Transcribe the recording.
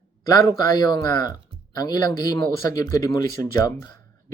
Klaro kaayo nga ang ilang gihimo usa gyud ka demolition job.